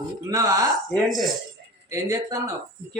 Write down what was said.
ఉన్నావా? ఏంటి? ఏం చేస్తున్నావు?